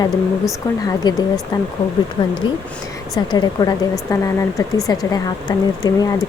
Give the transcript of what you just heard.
ಅದನ್ನು ಮುಗಿಸ್ಕೊಂಡು ಹಾಗೆ ದೇವಸ್ಥಾನಕ್ಕೆ ಹೋಗ್ಬಿಟ್ಟು ಬಂದ್ವಿ. ಸ್ಯಾಟರ್ಡೆ ಕೂಡ ದೇವಸ್ಥಾನ ನಾನು ಪ್ರತಿ ಸ್ಯಾಟರ್ಡೆ ಹಾಕ್ತಾನೆ ಇರ್ತೀನಿ. ಅದಕ್ಕೆ.